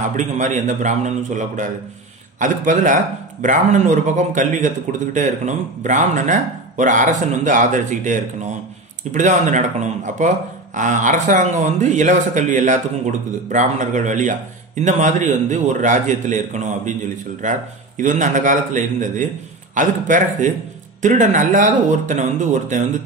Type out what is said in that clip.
அப்படிங்கிற மாதிரி எந்த பிராமணனும் சொல்லக்கூடாது. அதுக்கு பதிலாக பிராமணன் ஒரு பக்கம் கல்வி கற்றுக் கொடுத்துக்கிட்டே இருக்கணும், பிராமணனை ஒரு அரசன் வந்து ஆதரிச்சுக்கிட்டே இருக்கணும். இப்படிதான் வந்து நடக்கணும். அப்போ அரசாங்கம் வந்து இலவச கல்வி எல்லாத்துக்கும் கொடுக்குது பிராமணர்கள் வழியா. இந்த மாதிரி வந்து ஒரு ராஜ்யத்தில் இருக்கணும் அப்படின்னு சொல்லி சொல்றார். இது வந்து அந்த காலத்தில் இருந்தது. அதுக்கு பிறகு திருடன் அல்லாத ஒருத்தனை வந்து ஒருத்தன் வந்து